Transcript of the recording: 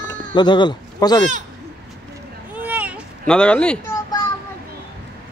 ल धकल पछाडि नधकल्ने।